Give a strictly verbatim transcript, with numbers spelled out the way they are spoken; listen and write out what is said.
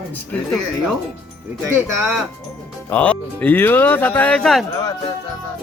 Hindi, yo. Hintay kita. Oh, iyo, sa tayo, San. Salamat, salamat, salamat.